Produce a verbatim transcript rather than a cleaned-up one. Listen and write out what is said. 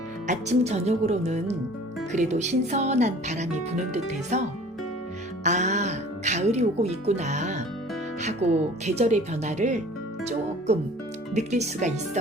아침 저녁으로는 그래도 신선한 바람이 부는 듯해서 아, 가을이 오고 있구나 하고 계절의 변화를 조금 느낄 수가 있어요.